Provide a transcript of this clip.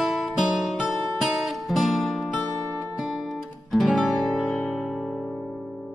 (no speech)